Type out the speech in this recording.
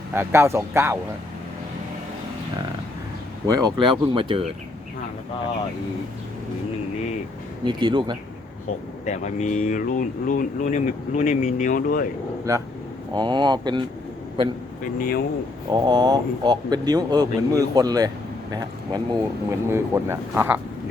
929ฮะ หวยออกแล้วเพิ่งมาเจอ แล้วก็อีกหนึ่งนี่ มีกี่ลูกนะ หกแต่มันมีรุ่นนี้มีนิ้วด้วย แล้วอ๋อเป็น เป็นนิ้ว อ๋อออกเป็นนิ้วเออเหมือนมือคนเลยนะฮะเหมือนมือคนนะอ่ะ